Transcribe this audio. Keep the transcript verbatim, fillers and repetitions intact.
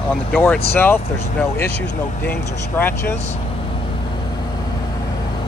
On the door itself, there's no issues, no dings or scratches.